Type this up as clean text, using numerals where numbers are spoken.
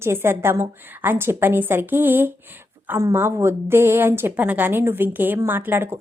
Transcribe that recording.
చేసేద్దాము అని చెప్పనేసరికి, అమ్మ వద్దే అని చెప్పనగానే నువ్వు ఇంకేం మాట్లాడకు.